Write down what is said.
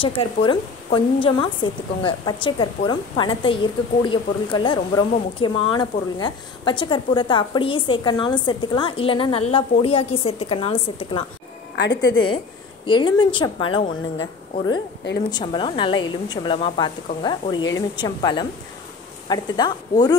பச்சை கற்பூரம் கொஞ்சமாக சேர்த்துக்கோங்க. பச்சை கற்பூரம் பணத்தை ஈர்க்கக்கூடிய பொருட்களில் ரொம்ப ரொம்ப முக்கியமான பொருளுங்க. பச்சை கற்பூரத்தை அப்படியே சேர்க்கனாலும் சேர்த்துக்கலாம், இல்லைன்னா நல்லா பொடியாக்கி சேர்த்துக்கனாலும் சேர்த்துக்கலாம். அடுத்தது எலுமிச்சம்பழம் ஒன்றுங்க. ஒரு எலுமிச்சம்பழம், நல்லா எலுமிச்சம்பழமாக பார்த்துக்கோங்க. ஒரு எலுமிச்சம்பழம். அடுத்ததாக ஒரு